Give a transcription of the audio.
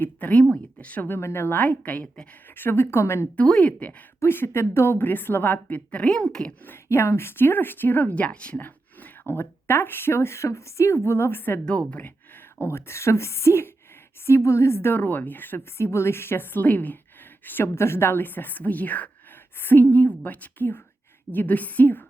Підтримуєте, що ви мене лайкаєте, що ви коментуєте, пишете добрі слова підтримки. Я вам щиро-щиро вдячна. От так, що щоб всіх було все добре. От, щоб всі були здорові, щоб всі були щасливі, щоб дождалися своїх синів, батьків, дідусів.